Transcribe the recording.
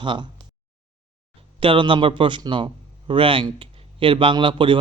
13 নম্বর প্রশ্ন, র্যাঙ্ক এর বাংলা পরিভাষা।